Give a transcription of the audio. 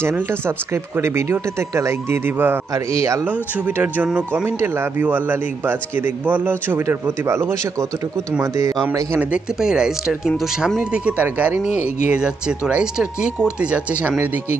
চ্যানেলটা সাবস্ক্রাইব করে ভিডিওটাতে একটা লাইক দিয়ে দিবা। আর এই আল্লাহ ছবিটার জন্য কমেন্টে লাভ you আল্লাহ লিখবা। আজকে দেখবো আল্লাহ ছবিটার প্রতি ভালোবাসা কতটুকু তোমাদের। আমরা এখানে দেখতে পাই রাইস্টার কিন্তু সামনের দিকে তার গাড়ি নিয়ে এগিয়ে যাচ্ছে। তো রাইস্টার কি করতে যাচ্ছে সামনের দিকে?